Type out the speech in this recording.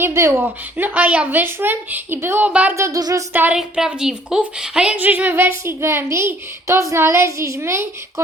Nie było. No a ja wyszłem i było bardzo dużo starych prawdziwków, a jak żeśmy weszli głębiej, to znaleźliśmy.